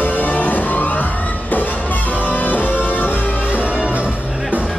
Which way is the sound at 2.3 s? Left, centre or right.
Left.